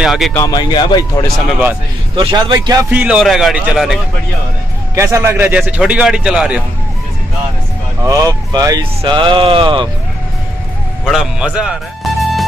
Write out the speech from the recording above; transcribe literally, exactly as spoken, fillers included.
आगे काम आएंगे। हाँ भाई थोड़े समय बाद। तो अरशाद भाई क्या फील हो रहा है गाड़ी चलाने का? बढ़िया हो रहा है। कैसा लग रहा है जैसे छोटी गाड़ी चला रहे हो? ओ भाई साहब बड़ा मजा आ रहा है।